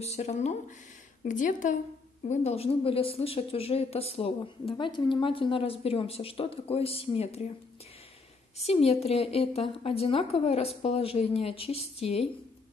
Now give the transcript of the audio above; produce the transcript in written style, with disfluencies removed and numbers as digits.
Все равно где-то вы должны были слышать уже это слово. Давайте внимательно разберемся, что такое симметрия. Симметрия – это одинаковое расположение частей.